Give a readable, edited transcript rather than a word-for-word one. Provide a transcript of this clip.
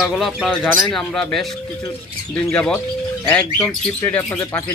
আপনারা জানেন আমরা বেশ কিছু দিন যাবৎ একদম চিপ রেটে আপনাদের পাখি।